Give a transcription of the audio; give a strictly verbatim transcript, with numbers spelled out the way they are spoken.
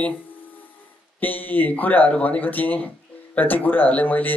केही कुराहरू भनेको थिएँ र त्यो कुराहरूलाई मैले।